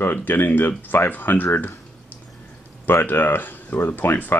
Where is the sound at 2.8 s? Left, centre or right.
Left.